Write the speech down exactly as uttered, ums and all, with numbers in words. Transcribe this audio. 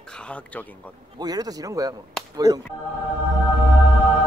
가학적인 것. 뭐 예를 들어서 이런 거야. 뭐, 뭐 이런 거.